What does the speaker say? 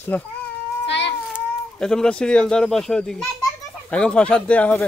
তোমরা সিরিয়াল ধরো, বসো ওদিকে, এখন প্রসাদ দেওয়া হবে।